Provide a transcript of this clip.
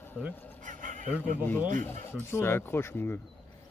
T'as vu? T'as vu le comportement? C'est autre chose. Ça accroche, mon gars.